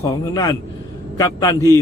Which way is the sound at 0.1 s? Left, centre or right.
Centre.